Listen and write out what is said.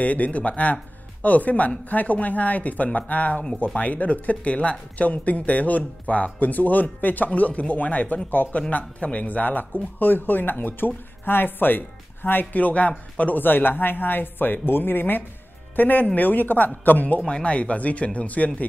Đến từ mặt A. Ở phiên bản 2022 thì phần mặt A một của máy đã được thiết kế lại trông tinh tế hơn và quyến rũ hơn. Về trọng lượng thì mẫu máy này vẫn có cân nặng theo mình đánh giá là cũng hơi hơi nặng một chút, 2,2 kg và độ dày là 22,4 mm. Thế nên nếu như các bạn cầm mẫu máy này và di chuyển thường xuyên thì